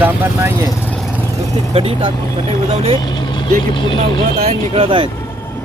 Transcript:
डांबर नाही आहे, नुसती खडी टाकून खड्डे बुजवले, जे की पूर्ण उघडत आहे, निघत आहेत.